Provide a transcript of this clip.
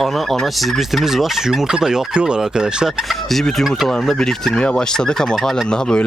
Ana zibritimiz var. Yumurta da yapıyorlar arkadaşlar. Zibrit yumurtalarını da biriktirmeye başladık ama halen daha böyle.